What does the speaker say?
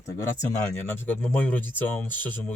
Tego racjonalnie. Na przykład moim rodzicom, szczerze mówiąc,